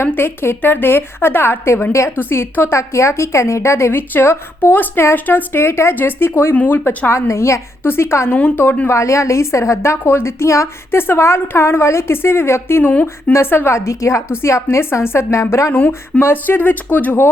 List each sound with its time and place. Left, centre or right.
0.0 s a woman's voice: left
8.3 s speech: left
8.9 s a woman's voice: left
12.9 s speech: left
13.3 s a woman's voice: left
15.7 s speech: left